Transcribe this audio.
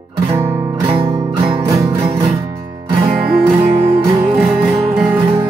(no speech)